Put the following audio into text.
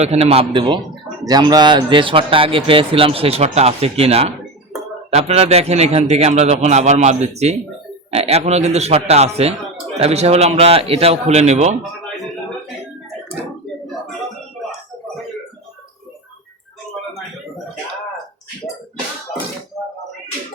এখানে মাপ দেব যে আমরা যে শর্টটা আগে পেয়েছিলাম সেই শর্টটা আছে কি না। আপনারা দেখেন এখান থেকে আমরা যখন আবার মাপ দিচ্ছি, এখনও কিন্তু শর্টটা আছে। তা বিষয় হলো আমরা এটাও খুলে নেব।